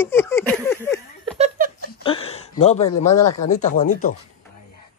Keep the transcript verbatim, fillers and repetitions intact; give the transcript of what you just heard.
No, pues le manda las canitas, Juanito.